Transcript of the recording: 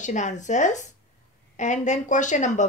Question answers and then question number.